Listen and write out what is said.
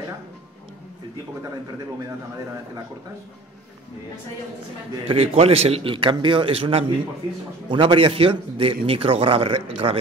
El tiempo que tarda en perder la humedad la madera una vez que la cortas. Pero ¿y cuál es el cambio? Es una variación de microgravedad.